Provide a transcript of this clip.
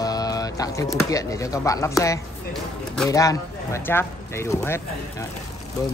Tặng thêm phụ kiện để cho các bạn lắp xe, bề đan và cháp đầy đủ hết. Đấy. Bơm.